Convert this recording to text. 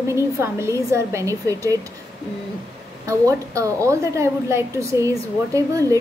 Many families are benefited. All that I would like to say is, whatever